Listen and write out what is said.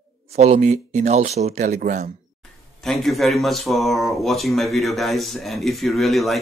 Follow me in also Telegram. Thank you very much for watching my video, guys, and if you really like